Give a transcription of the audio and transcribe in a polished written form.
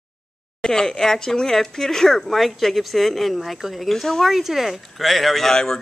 Okay, action. We have Peter, Mike Jacobson, and Michael Higgins. How are you today? Great. How are you? Hi, we're